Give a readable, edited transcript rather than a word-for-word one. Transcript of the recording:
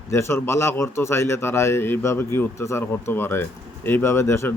দেশের বালা করতে চাইলে তারা এইভাবে কি অত্যাচার করতে পারে? এইভাবে দেশের।